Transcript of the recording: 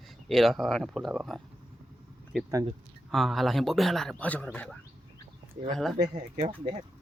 એ રહા અને ફૂલા બા. कितना? હા, હાલા અહીં બહુ બેહલા રે, બહુ જબર બેહલા. એવા બે કેવા બે.